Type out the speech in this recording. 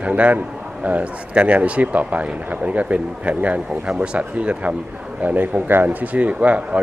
ทางด้าน การงานอาชีพต่อไปนะครับ อันนี้ก็เป็นแผนงานของทางบริษัทที่จะทำในโครงการที่ชื่อว่า